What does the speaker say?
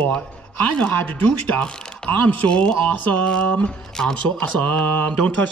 I know how to do stuff. I'm so awesome. I'm so awesome. Don't touch.